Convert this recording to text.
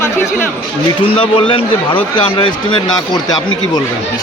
মিঠুনদা বললেন যে ভারতকে আন্ডার এস্টিমেট না করতে, আপনি কি বলবেন?